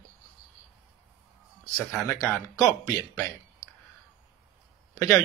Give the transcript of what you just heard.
สถานการณ์ก็เปลี่ยนแปลง พระเจ้า